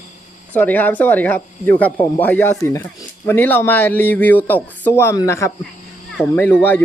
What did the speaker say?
สวัสดีครับ สวัสดีครับ อยู่กับผมบอยยอดศิลป์นะครับ วันนี้เรามารีวิวตกส้วมนะครับ ผมไม่รู้ว่า